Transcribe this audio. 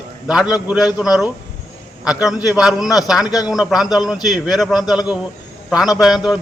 దాడులకు గురి అవుతున్నారు. అక్కడ నుంచి వారు ఉన్న స్థానికంగా ఉన్న ప్రాంతాల నుంచి వేరే ప్రాంతాలకు ప్రాణభయంతో.